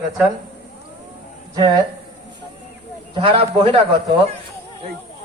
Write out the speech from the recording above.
গেছেন যে যারা বহিরাগত।